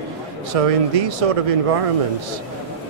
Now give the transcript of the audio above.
So in these sort of environments,